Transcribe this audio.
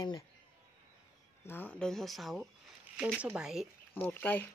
Em này. Đó, đơn số 6. Đơn số 7, một cây.